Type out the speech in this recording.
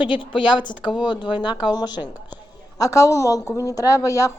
Тоді тут появиться така двойна кавомашинка. А кавомолку мені треба, я.